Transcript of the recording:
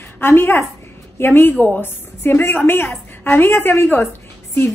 Amigas y amigos, siempre digo amigas, amigas y amigos, si